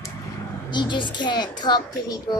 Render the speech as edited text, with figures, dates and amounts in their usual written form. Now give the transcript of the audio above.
You just can't talk to people.